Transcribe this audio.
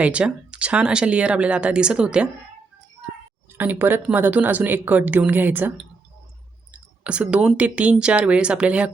घ्यायच्या. छान अशा लेअर आपल्याला आता दिसत होत्या. आणि परत मधातून अजून एक कट देऊन घ्यायचा. असं 2 ते 3-4 वेळेस आपल्याला ह्या.